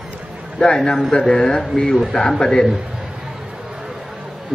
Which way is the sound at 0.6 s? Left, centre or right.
Left.